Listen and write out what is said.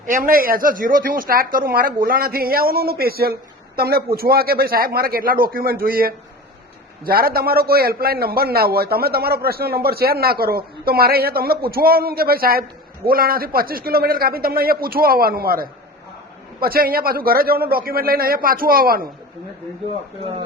એમને as a ઝીરોથી હું start કરું, મારે ગોલાણાથી અહીંયા આવવાનું સ્પેશિયલ તમને પૂછવા કે ભાઈ સાહેબ, મારે કેટલા ડોક્યુમેન્ટ જોઈએ? જ્યારે તમારો કોઈ હેલ્પલાઇન નંબર ના હોય, તમે તમારો પ્રશ્ન નંબર શેર ના કરો, તો મારે અહીંયા તમને પૂછવા આવવાનું કે ભાઈ સાહેબ, ગોલાણાથી 25 કિલોમીટર કાપી તમને અહીંયા પૂછવા આવવાનું મારે, પછી અહીંયા પાછું ઘરે જવાનું, ડોક્યુમેન્ટ લઈને અહીંયા પાછું આવવાનું.